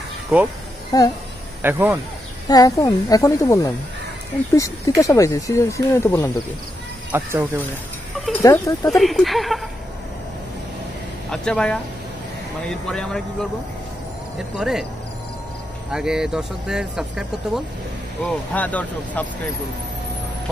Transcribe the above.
Coke? হ্যাঁ। এখন? হ্যাঁ, এখনই তো বললাম। পিকাসা পাইছে, সেজন্যই তো বললাম তোকে। আচ্ছা ওকে ভাইয়া। যা তাড়াতাড়ি। আচ্ছা ভাইয়া, মানে এরপরে আমরা কি করব? এরপরে আগে দর্শকদের সাবস্ক্রাইব করতে বল। ও হ্যাঁ, দর্শক সাবস্ক্রাইব করুন।